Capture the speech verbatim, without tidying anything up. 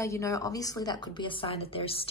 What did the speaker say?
You know, obviously that could be a sign that there's